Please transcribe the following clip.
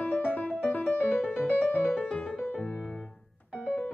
(no speech)